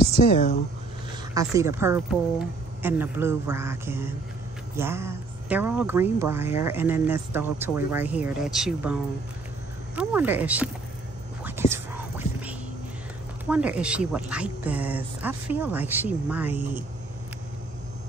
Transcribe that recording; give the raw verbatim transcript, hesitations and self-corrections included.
Too. I see the purple and the blue rocking. Yes, they're all Greenbrier. And then this dog toy right here, that chew bone. I wonder if she, what is wrong with me? I wonder if she would like this. I feel like she might.